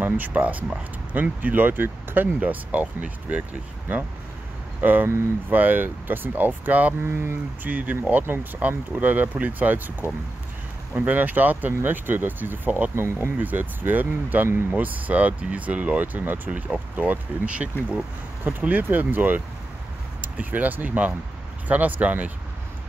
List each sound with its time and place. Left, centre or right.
0.0 s speech: right
7.0 s speech: right
7.6 s speech: right
12.9 s speech: right
13.4 s speech: right
18.4 s speech: right